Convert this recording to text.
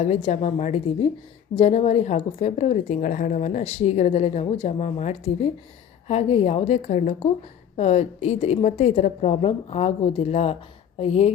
ಜಮಾ ಮಾಡಿದ್ದೀವಿ. ಜನವರಿ ಹಾಗೂ ಫೆಬ್ರವರಿ ತಿಂಗಳ ಹಣವನ್ನು ಶೀಘ್ರದಲ್ಲೇ ನಾವು ಜಮಾ ಮಾಡ್ತೀವಿ. ಹಾಗೆ ಯಾವುದೇ ಕಾರಣಕ್ಕೂ ಇದು ಮತ್ತೆ ಈ ಥರ ಪ್ರಾಬ್ಲಮ್ ಆಗೋದಿಲ್ಲ. ಹೇಗೆ.